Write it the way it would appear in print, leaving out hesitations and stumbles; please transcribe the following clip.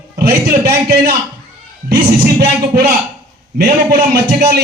రైతుల బ్యాంక్ అయినా DCC bank కూడా మేము కూడా మత్స్యకారులు.